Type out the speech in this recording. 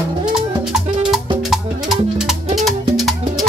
(no speech)